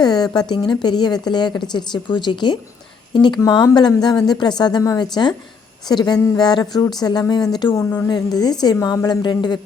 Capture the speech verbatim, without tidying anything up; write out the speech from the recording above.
பார்த்திங்கன்னா பெரிய வெத்தலையாக கிடச்சிருச்சு பூஜைக்கு. இன்றைக்கி மாம்பழம் தான் வந்து பிரசாதமாக வச்சேன். சரி, வென் வேறு ஃப்ரூட்ஸ் எல்லாமே வந்துட்டு ஒன்று ஒன்று இருந்தது. சரி, மாம்பழம் ரெண்டு.